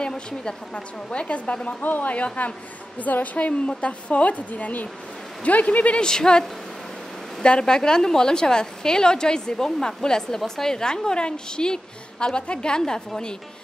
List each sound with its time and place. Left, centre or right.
0.0 s a woman's voice: left
1.8 s a woman's voice: left
5.9 s a woman's voice: centre
7.4 s a woman's voice: left